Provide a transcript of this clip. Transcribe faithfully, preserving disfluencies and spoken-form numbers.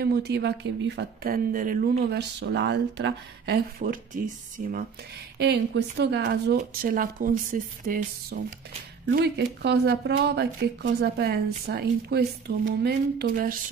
Emotiva che vi fa tendere l'uno verso l'altra è fortissima e in questo caso ce l'ha con se stesso. Lui che cosa prova e che cosa pensa in questo momento verso